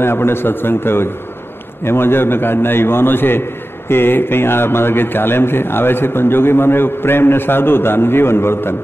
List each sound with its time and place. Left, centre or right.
0.0 s a man's voice: left